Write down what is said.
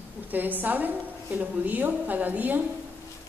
Ustedes saben que los judíos cada día